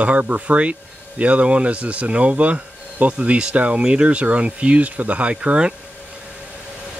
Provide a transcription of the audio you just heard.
Harbor Freight. The other one is the Sunnova. Both of these style meters are unfused for the high current.